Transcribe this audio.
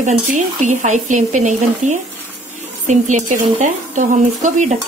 बनती है, तो ये हाई फ्लेम पे नहीं बनती है, सिम फ्लेम पे बनता है। तो हम इसको भी ढक।